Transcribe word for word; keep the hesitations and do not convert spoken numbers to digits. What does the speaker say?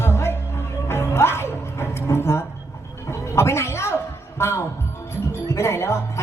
เฮ้ย เฮ้ย ครับ เอาไปไหนแล้ว อ้าว ไปไหนแล้วอะ